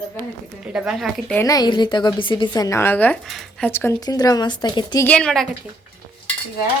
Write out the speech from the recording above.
ಡಬ್ಬಾಗ ಹಾಕಿಟ್ಟೇನ? ಇರ್ಲಿ ತಗೋ, ಬಿಸಿ ಬಿಸಿ ಅನ್ನ ಒಳಗೆ ಹಚ್ಕೊಂಡ್ ತಿಂದ್ರೆ ಮಸ್ತ್ ಆಕೈತಿ. ಈಗೇನು ಮಾಡಾಕತ್ತಿ? ಈಗ.